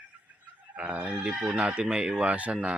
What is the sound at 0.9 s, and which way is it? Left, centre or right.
Speech, right.